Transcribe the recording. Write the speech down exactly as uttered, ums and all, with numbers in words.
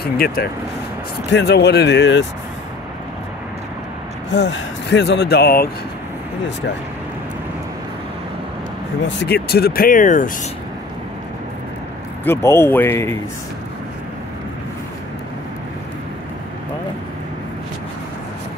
Can get there. Just depends on what it is. Uh, depends on the dog. Look at this guy. He wants to get to the pears. Good boys. All right.